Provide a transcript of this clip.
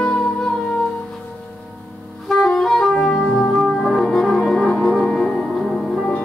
(no speech)